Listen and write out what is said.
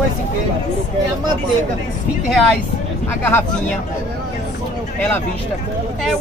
Esse queijo tem a manteiga, R$ 20 a garrafinha, ela vista. É.